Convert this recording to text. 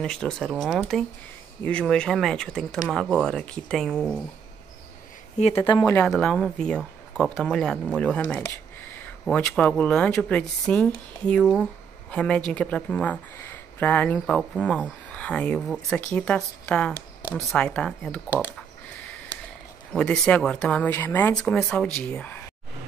Eles trouxeram ontem. E os meus remédios que eu tenho que tomar agora. Aqui tem o... Ih, até tá molhado lá, eu não vi, ó. O copo tá molhado, molhou o remédio. O anticoagulante, o Predsim e o remedinho que é pra limpar o pulmão. Aí eu vou... Isso aqui tá... Não sai, tá? É do copo. Vou descer agora, tomar meus remédios e começar o dia.